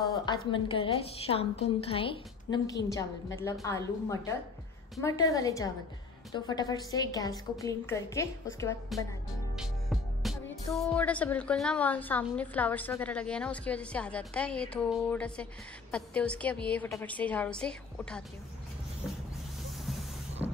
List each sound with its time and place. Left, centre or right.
0.0 s a woman's voice: centre
20.4 s music: centre